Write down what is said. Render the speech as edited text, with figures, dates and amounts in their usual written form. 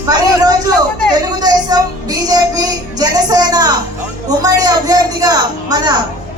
మరి ఈరోజు తెలుగుదేశం, బీజేపీ, జనసేన ఉమ్మడి అభ్యర్థిగా మన